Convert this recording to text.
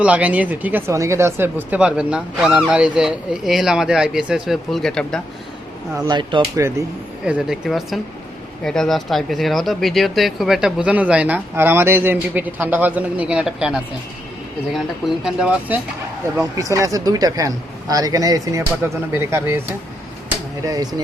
লাগাই নিয়েছি, ঠিক আছে। অনেকে আছে বুঝতে পারবেন না, কারণ আপনার এই যে এই হলো আমাদের আইপিএস এর ফুল গেট আপটা। লাইটটা অফ করে দিই। এই যে দেখতে পাচ্ছেন, এটা জাস্ট আইপিএস এর। হয়তো ভিডিওতে খুব একটা বোঝানো যায় না। আর আমাদের এই যে এমপিপিটি ঠান্ডা হওয়ার জন্য কিন্তু এখানে একটা ফ্যান আছে, এই যেখানে একটা কুলিং ফ্যান দেওয়া আছে এবং পিছনে আছে দুইটা ফ্যান। আর এখানে এসি নিয়ে পাতার জন্য ব্রেকার রয়েছে, এটা এসি।